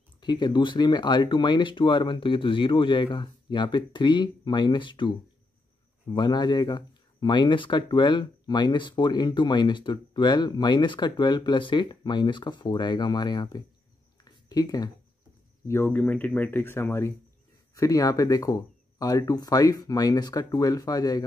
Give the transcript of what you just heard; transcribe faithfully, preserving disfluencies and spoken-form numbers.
ठीक है। दूसरी में R two minus two R one, तो ये तो ज़ीरो हो जाएगा। यहाँ पे three minus two one आ जाएगा, माइनस का twelve minus four into minus, तो ट्वेल्व माइनस का twelve plus eight minus का फोर आएगा हमारे यहाँ पे, ठीक है। ये ऑगमेंटेड मैट्रिक्स है हमारी। फिर यहाँ पे देखो are to five minus का टू अल्फा आ जाएगा।